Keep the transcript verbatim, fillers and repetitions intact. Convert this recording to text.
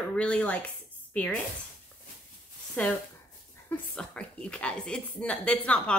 Really likes Spirit. So, I'm sorry, you guys. It's not, it's not possible.